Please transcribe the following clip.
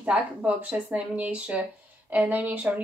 Tak, bo przez najmniejszą